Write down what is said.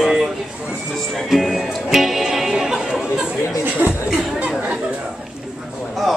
Oh.